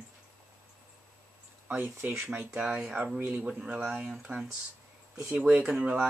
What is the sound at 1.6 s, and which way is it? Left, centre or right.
Speech, right.